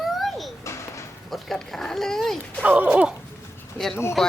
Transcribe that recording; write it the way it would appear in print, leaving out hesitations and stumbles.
มดกัดขาเลย โอ้ เรียนลุงก่อน